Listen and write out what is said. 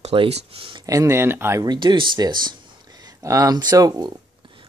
Place, and then I reduce this. So